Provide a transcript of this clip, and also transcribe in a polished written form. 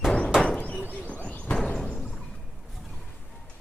Filipino, right?